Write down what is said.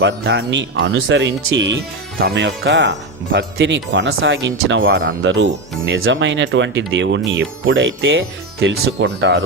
అబద్ధాన్ని అనుసరించి తమ యొక్క భక్తిని కొనసాగించిన వారందరూ నిజమైనటువంటి దేవుణ్ణి ఎప్పుడైతే తెలుసుకుంటారో.